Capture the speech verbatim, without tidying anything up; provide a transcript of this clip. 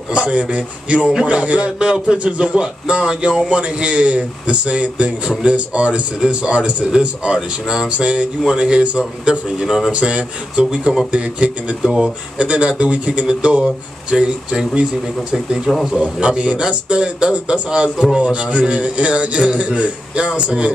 I'm saying, man, you don't want to You got hear black male pictures of what? Nah, you don't want to hear the same thing from this artist to this artist to this artist. You know what I'm saying? You want to hear something different. You know what I'm saying? So we come up there kicking the door, and then after we kicking the door, Jay Jay Reezy make them take their drawers off. I mean, Yes, sir. that's that, that's that's how it's going. You know what I'm saying? Yeah, yeah. Music. You know what I'm saying?